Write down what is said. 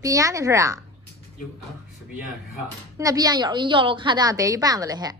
鼻炎的事啊？有啊，是鼻炎是吧？你那鼻炎药给你要了，我看咱带一半子了还。